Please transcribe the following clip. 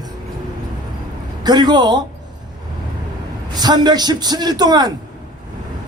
그리고 317일 동안.